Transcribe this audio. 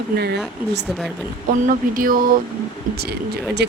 আপনারা বুঝতে পারবেন। অন্য ভিডিও।